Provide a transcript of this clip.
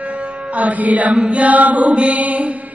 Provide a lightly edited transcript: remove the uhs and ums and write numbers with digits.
அகிலம் யாவுமே.